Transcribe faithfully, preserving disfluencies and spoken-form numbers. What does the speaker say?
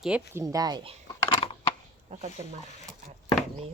เก็บกินได้ แล้วก็จะมาอัดแบบนี้